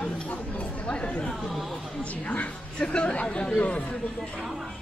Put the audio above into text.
そういうことね。